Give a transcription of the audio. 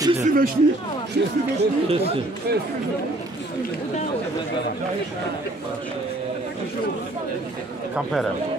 Wszyscy weszli? Wszyscy weszli? Wszyscy. Kamperem.